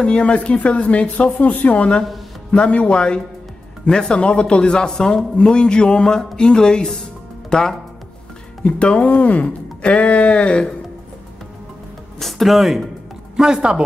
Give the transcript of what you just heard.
Mas que infelizmente só funciona na MIUI nessa nova atualização no idioma inglês, tá? Então é estranho, mas tá bom.